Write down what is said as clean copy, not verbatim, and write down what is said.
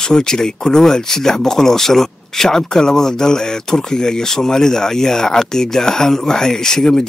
Soo jiray ku dhowaad 300 oo sano. Shacabka labada dal ee Turkiga iyo Soomaalida ayaa caqiide ahaan waxay isaga mid.